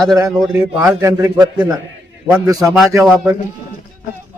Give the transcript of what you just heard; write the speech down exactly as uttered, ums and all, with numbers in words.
ಆದ್ರ ನೋಡ್ರಿ, ಬಹಳ ಜನರಿಗೆ ಗೊತ್ತಿಲ್ಲ, ಒಂದು ಸಮಾಜ ಒಬ್ಬ.